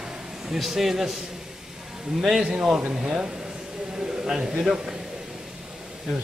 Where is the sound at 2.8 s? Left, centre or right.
Right.